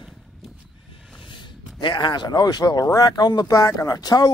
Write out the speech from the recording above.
It has a nice little rack on the back and a tow